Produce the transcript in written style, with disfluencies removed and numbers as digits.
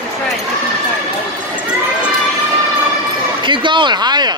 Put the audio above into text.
Keep going, higher.